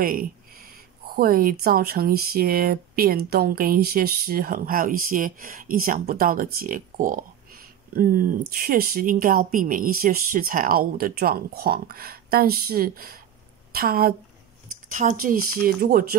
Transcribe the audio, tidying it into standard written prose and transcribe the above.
会造成一些变动跟一些失衡，还有一些意想不到的结果。确实应该要避免一些恃才傲物的状况，但是他这些如果只